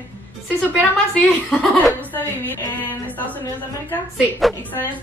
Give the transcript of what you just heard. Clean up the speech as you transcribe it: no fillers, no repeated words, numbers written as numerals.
Si supiera más, sí. ¿Te gusta vivir en Estados Unidos de América? Sí. ¿Extrañas